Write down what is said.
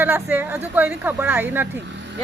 છે, હજુ કોઈની ખબર આવી નથી.